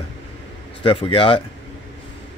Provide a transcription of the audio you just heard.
Stuff we got.